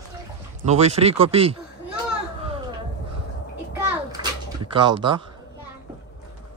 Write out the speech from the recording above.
Nu vă-i frig, copii? Nu! E cald. E cald, da? Da.